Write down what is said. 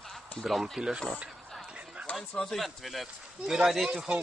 Brannpiller snart. Good idea to hold.